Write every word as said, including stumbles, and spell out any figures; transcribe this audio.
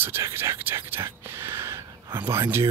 Attack, attack, attack, attack. I bind you.